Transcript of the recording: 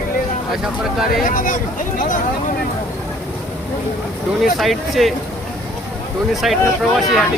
अशा प्रकारे दोन्ही साईडनं प्रवासी या.